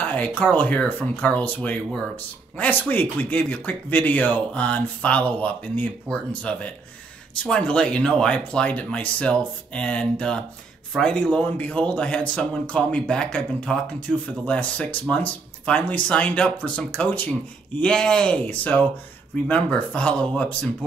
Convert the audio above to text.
Hi, Carl here from Carl's Way Works. Last week we gave you a quick video on follow-up and the importance of it. Just wanted to let you know I applied it myself, and Friday, lo and behold, I had someone call me back I've been talking to for the last 6 months. Finally signed up for some coaching. Yay! So remember, follow-up's important.